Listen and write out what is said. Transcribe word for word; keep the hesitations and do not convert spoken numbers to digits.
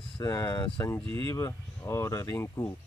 संजीव और रिंकू।